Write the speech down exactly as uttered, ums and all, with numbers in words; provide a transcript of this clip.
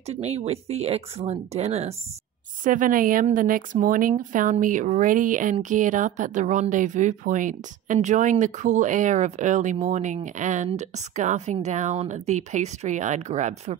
Me with the excellent Dennis. seven A M the next morning found me ready and geared up at the rendezvous point, enjoying the cool air of early morning and scarfing down the pastry I'd grabbed for